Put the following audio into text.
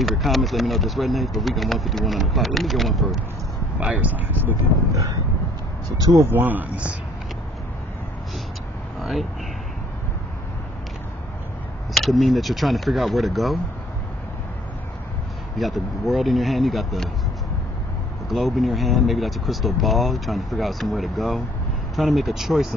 Your comments, let me know if this resonates, but we got 151 on the clock. Let me get one for fire signs. Look at that. So Two of Wands. All right. This could mean that you're trying to figure out where to go. You got the world in your hand. You got the globe in your hand. Maybe that's a crystal ball. You're trying to figure out somewhere to go. Trying to make a choice.